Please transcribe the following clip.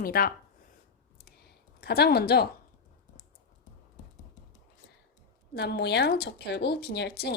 입니다. 가장 먼저 낫모양 적혈구 빈혈증.